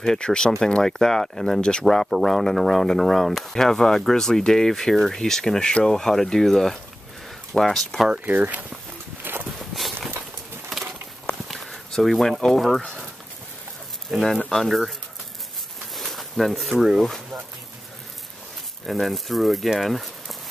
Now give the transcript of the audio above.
Hitch or something like that, and then just wrap around and around and around. We have Grizzly Dave here. He's going to show how to do the last part here. So we went over and then under, and then through, and then through again.